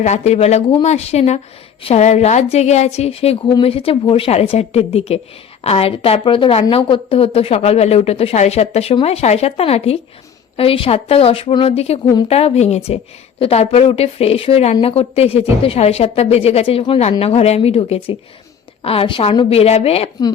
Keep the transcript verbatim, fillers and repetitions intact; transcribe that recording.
রাতের বেলা ঘুম আসছে না, সারা রাত জেগে আছি, সেই ঘুম এসেছে ভোর সাড়ে চারটের দিকে। আর তারপরে তো রান্নাও করতে হতো সকালবেলা উঠে, তো সাড়ে সাতটার সময়, সাড়ে সাতটা না ঠিক ওই সাতটা দশ পনেরোর দিকে ঘুমটা ভেঙেছে। তো তারপরে উঠে ফ্রেশ হয়ে রান্না করতে এসেছি, তো সাড়ে সাতটা বেজে গেছে যখন রান্নাঘরে আমি ঢুকেছি। আর শানু বেরাবে।